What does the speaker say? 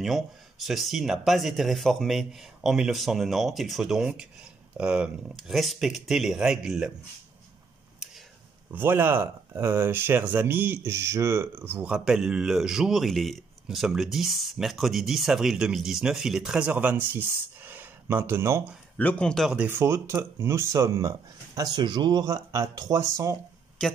Ceci n'a pas été réformé en 1990, il faut donc respecter les règles. Voilà, chers amis, je vous rappelle le jour, nous sommes le 10, mercredi 10 avril 2019, il est 13h26. Maintenant, le compteur des fautes, nous sommes à ce jour à 300.